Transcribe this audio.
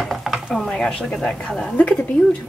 Oh my gosh, look at that color. Look at the beautiful.